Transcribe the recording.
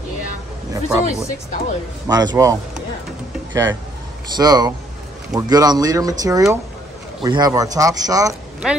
Yeah. Yeah, probably. It's only $6. Might as well. Yeah. Okay. So we're good on leader material. We have our top shot.